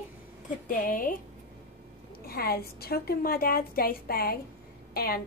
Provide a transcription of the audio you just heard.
Today has taken my dad's dice bag and